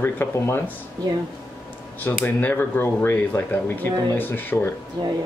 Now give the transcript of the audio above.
Every couple months. Yeah. So they never grow raised like that. We keep them nice and short. Yeah.